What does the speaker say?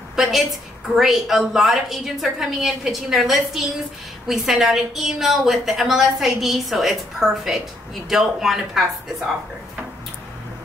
But it's great. A lot of agents are coming in, pitching their listings. We send out an email with the MLS ID, so it's perfect. You don't want to pass this offer.